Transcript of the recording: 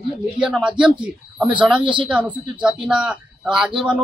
મીડિયાના માધ્યમથી અમે જણાવીએ છીએ કે અનુસૂચિત જાતિના આગેવાનો.